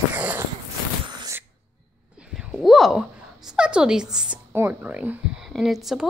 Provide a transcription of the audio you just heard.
Whoa, so that's what he's ordering. And it's supposed